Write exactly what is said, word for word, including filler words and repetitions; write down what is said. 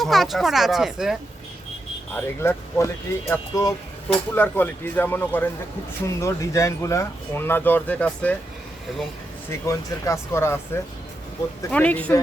কাজ করা আছে। আর এগুলা কোয়ালিটি এত পপুলার কোয়ালিটি, যা মনে করেন যে খুব সুন্দর ডিজাইনগুলা, ওড়না জর্জেট আছে এবং সিকোয়েন্সের কাজ করা আছে প্রত্যেকটা। অনেক।